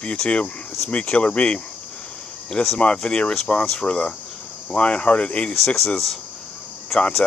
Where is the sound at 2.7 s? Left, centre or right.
Left.